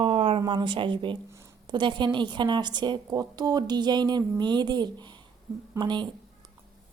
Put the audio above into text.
মানুষ আসবে। তো দেখেন এইখানে আসছে কত ডিজাইনের মেয়েদের মানে।